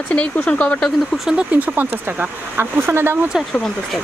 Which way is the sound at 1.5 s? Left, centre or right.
Right.